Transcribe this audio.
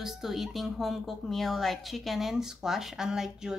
Used to eating home-cooked meal like chicken and squash, unlike Julie.